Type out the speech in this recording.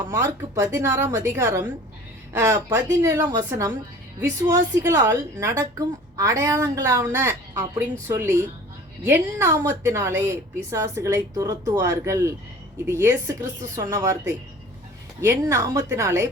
Mark 16ஆம் அதிகாரம் 17ஆம் வசனம், விசுவாசிகளால் நடக்கும் அடையாளங்களான அப்படின்னு சொல்லி என் நாமத்தினாலே பிசாசுகளை துரத்துவார்கள். இது இயேசு கிறிஸ்து சொன்ன வார்த்தை. என் நாமத்தினாலே.